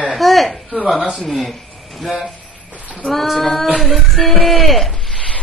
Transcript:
はい。封はなしにね。わー、嬉しい。